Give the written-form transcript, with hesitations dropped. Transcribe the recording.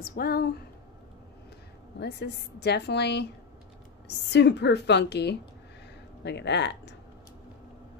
As well. This is definitely super funky. Look at that.